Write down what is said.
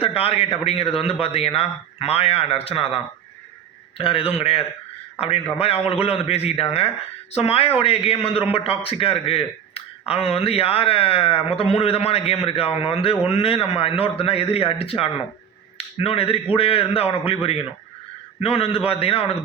Target அப்படிங்கிறது வந்து பார்த்தீங்கன்னா மாயா அண்ட் அர்ச்சனா தான், வேறு எதுவும் கிடையாது அப்படின்ற மாதிரி அவங்களுக்குள்ளே வந்து பேசிக்கிட்டாங்க. ஸோ மாயாவுடைய கேம் வந்து ரொம்ப டாக்ஸிக்காக இருக்குது. அவங்க வந்து யாரை மொத்தம் 3 விதமான கேம் இருக்குது. அவங்க வந்து ஒன்று நம்ம இன்னொருத்தனா எதிரி அடித்து ஆடணும், இன்னொன்று எதிரி கூடவே இருந்து அவனை குழி பறிக்கணும், இன்னொன்று வந்து பார்த்தீங்கன்னா அவனுக்கு.